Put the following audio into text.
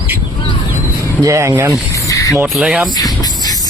แย่งกันหมดเลยครับ